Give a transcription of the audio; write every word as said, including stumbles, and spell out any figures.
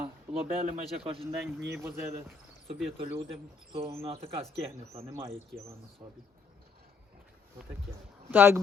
Лобили майже кожен день, гній возили собі то люди, то вона така скигнута, немає тіла на собі. Отаке. Так.